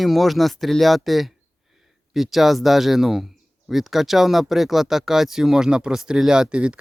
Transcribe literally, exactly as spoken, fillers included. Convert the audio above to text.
Можна стріляти під час даже, ну, відкачав, наприклад, акацію, можна простріляти.